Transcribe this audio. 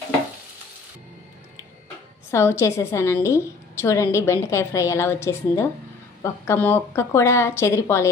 Serve చేసేసానండి. చూడండి బెండకాయ ఫ్రై ఎలా వచ్చేసిందో, ఒక్క మొక్క కూడా చెదిరిపోలేదు.